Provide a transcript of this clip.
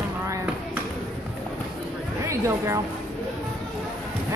Mariah. There you go, girl.